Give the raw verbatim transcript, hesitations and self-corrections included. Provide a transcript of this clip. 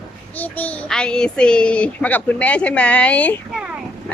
E D I E C มากับคุณแม่ใช่ไหม ใช่.